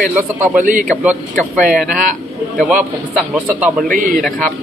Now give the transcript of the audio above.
เป็นรสสตรอเบอรี่กับรสกาแฟนะฮะแต่ว่าผมสั่งรสสตรอเบอรี่นะครับ